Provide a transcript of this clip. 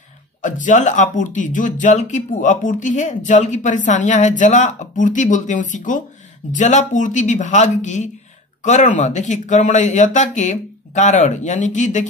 जल आपूर्ति, जो जल की आपूर्ति है, जल की परेशानियां है, जलापूर्ति बोलते हैं उसी को। जलापूर्ति विभाग की कर्म, देखिए कर्मण्यता के कारण, यानी कि देखिए।